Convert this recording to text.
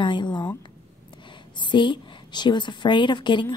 Night long. C. She was afraid of getting